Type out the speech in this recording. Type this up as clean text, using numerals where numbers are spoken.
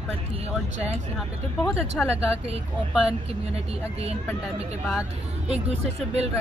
पर थी और जेंट्स यहाँ पे थे। बहुत अच्छा लगा कि एक open community again pandemic के बाद एक दूसरे से मिल रहे।